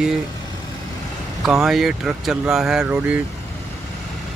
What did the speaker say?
ये कहाँ ये ट्रक चल रहा है रोडी।